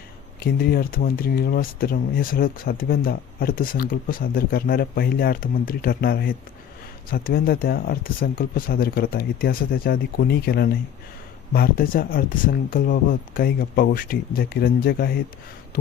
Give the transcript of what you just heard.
केंद्रीय अर्थमंत्री निर्मला सीतारामन हे सलग सातव्यांदा अर्थसंकल्प सादर करणाऱ्या पहिल्या अर्थमंत्री ठरणार आहेत. सातव्यांदा त्या अर्थसंकल्प सादर करत आहे. इतिहासात त्याच्या आधी कोणीही केला नाही. भारताच्या अर्थसंकल्पाबाबत काही गप्पा गोष्टी ज्या की रंजक आहेत.